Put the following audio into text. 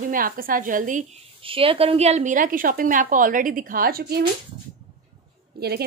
भी मैं आपके साथ जल्दी शेयर करूंगी। अलमीरा की शॉपिंग मैं आपको ऑलरेडी दिखा चुकी हूँ। ये देखें।